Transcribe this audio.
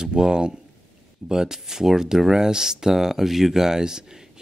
Well. But for the rest of you guys,